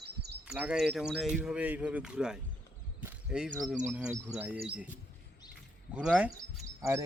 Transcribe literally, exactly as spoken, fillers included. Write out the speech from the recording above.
লাগায়, এটা মনে হয় এইভাবে এইভাবে ঘুরায়, এইভাবে মনে হয় ঘুরায়, এই যে ঘুরায়। আর।